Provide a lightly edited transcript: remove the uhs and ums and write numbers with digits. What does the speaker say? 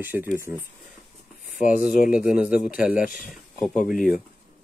Genişletiyorsunuz. Fazla zorladığınızda bu teller kopabiliyor.